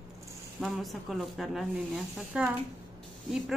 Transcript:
Vamos a colocar las líneas acá y